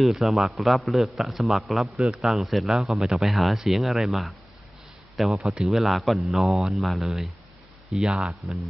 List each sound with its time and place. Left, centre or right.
0.0 s speech: centre
8.0 s speech: centre
8.3 s speech: centre